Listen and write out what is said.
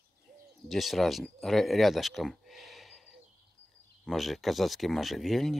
Здесь рядышком казацкий можжевельник.